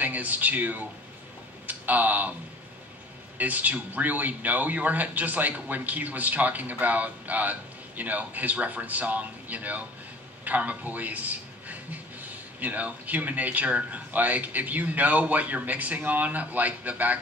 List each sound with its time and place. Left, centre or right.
0.0 s a man's voice: right
3.3 s a man's voice: right